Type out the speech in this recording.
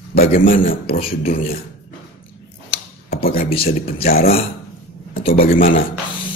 Bagaimana prosedurnya? Apakah bisa dipenjara atau bagaimana?